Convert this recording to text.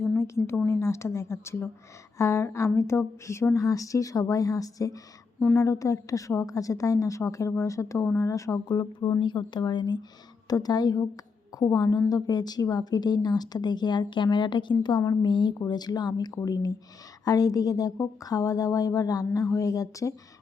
জন্যই কিন্তু উনি নাচটা দেখাচ্ছিল। আর আমি তো ভীষণ হাসছি, সবাই হাসছে। ওনারও তো একটা শখ আছে, তাই না? শখের বয়সে তো ওনারা শখগুলো পূরণই করতে পারেনি। তো যাই হোক, খুব আনন্দ পেয়েছি বাপির এই নাচটা দেখে। আর ক্যামেরাটা কিন্তু আমার মেয়েই করেছিল, আমি করিনি। আর এইদিকে দেখো খাওয়া দাওয়া এবার রান্না হয়ে গেছে।